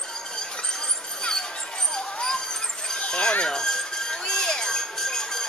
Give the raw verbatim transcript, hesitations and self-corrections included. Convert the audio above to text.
谁换你啊？不要。